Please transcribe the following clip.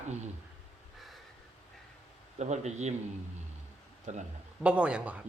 แล้วเพิ่นก็ยิ้มเท่านั้นล่ะ บ่เว้าหยังบ่ครับ?